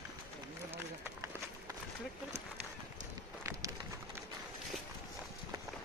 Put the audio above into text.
Gerek, gerek.